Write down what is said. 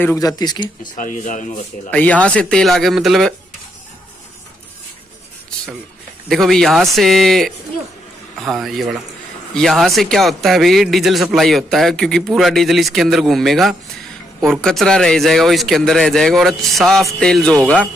रुक जाती है इसकी। सारी जाले में तेल। यहाँ से तेल आगे मतलब चलो देखो भाई यहाँ से, हाँ ये वाला, यहाँ से क्या होता है भाई, डीजल सप्लाई होता है, क्योंकि पूरा डीजल इसके अंदर घूमेगा और कचरा रह जाएगा वो इसके अंदर रह जाएगा, और साफ तेल जो होगा।